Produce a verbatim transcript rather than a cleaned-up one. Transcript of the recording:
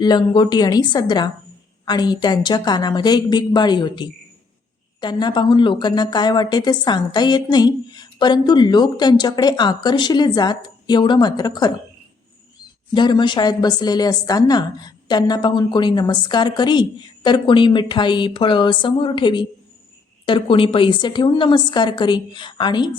लंगोटी आणि सदरा आणि त्यांच्या कानामध्ये एक भिकबाळी होती. त्यांना पाहून लोकांना काय वाटे ते सांगता येत नाही, परंतु लोक त्यांच्याकडे आकर्षिले जात एवढं मात्र खरं. धर्मशाळेत बसलेले असताना त्यांना पाहून कोणी नमस्कार करी तर कोणी मिठाई फळं समोर ठेवी, तर कोणी पैसे ठेवून नमस्कार करी आणि.